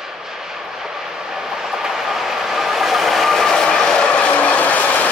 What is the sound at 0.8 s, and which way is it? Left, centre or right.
Train, centre.